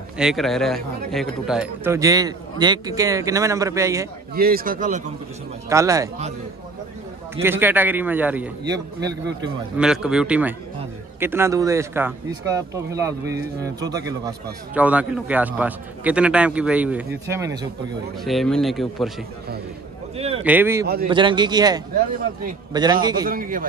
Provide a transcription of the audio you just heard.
एक रह रहा है, एक टूटा है। तो ये कितने नंबर पे आई है? ये इसका कल है कंपटीशन भाई। कल है? हाँ जी। किस कैटेगरी में जा रही है? ये मिल्क ब्यूटी में। मिल्क ब्यूटी में। हाँ जी। कितना दूध है इसका? इसका अब तो फिलहाल भी 14 किलो के आसपास। 14 किलो के आसपास। कितने टाइम की ब्याई हुई है? ये 6 महीने से ऊपर की होगी। 6 महीने के ऊपर से। हाँ जी। ये भी बजरंगी की है? बजरंगी की। बजरंगी की।